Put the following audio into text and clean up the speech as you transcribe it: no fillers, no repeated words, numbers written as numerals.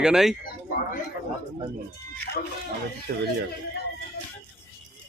নাই। বেরিয়ে আসবে।